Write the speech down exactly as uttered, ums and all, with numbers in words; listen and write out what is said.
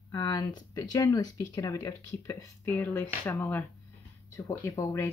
And but generally speaking, I would, I would keep it fairly similar to what you've already.